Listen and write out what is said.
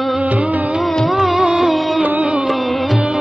(no speech)